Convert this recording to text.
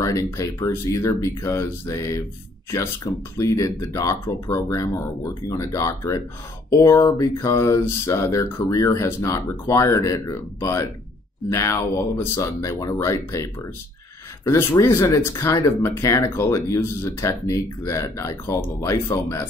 Writing papers, either because they've just completed the doctoral program or are working on a doctorate, or because their career has not required it, but now all of a sudden they want to write papers. For this reason, it's kind of mechanical. It uses a technique that I call the LIFO method.